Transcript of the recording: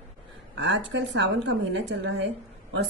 आजकल सावन का महीना चल रहा है और